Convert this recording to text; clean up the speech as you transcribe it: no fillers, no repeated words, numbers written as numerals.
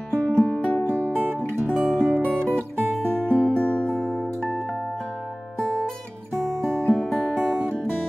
(no speech)